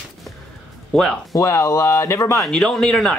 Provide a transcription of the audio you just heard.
Well, never mind. You don't need a knife.